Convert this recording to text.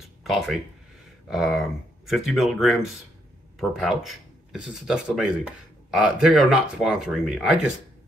Coffee. 50 milligrams per pouch. This is stuff's amazing. They are not sponsoring me. I just